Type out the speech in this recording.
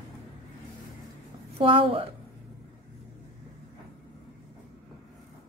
Flower.